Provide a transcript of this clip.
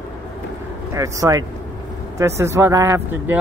It's like, this is what I have to deal